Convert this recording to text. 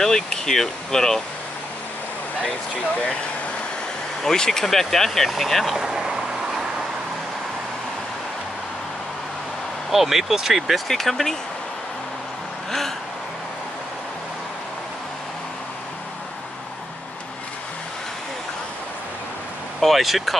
Really cute little Main Street there. Well, we should come back down here and hang out. Oh, Maple Street Biscuit Company? Oh, I should call.